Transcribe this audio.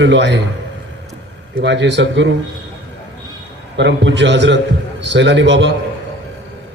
आहे ते माझे सद्गुरू परमपूज्य हजरत सैलानी बाबा.